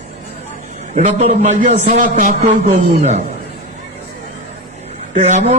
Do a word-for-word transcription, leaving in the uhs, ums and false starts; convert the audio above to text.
এটা তোর মাইয়া ছাড়া কাকেও কমু না। এমন।